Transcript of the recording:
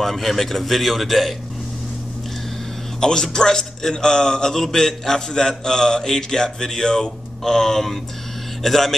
I'm here making a video today. I was depressed a little bit after that age gap video, and then I made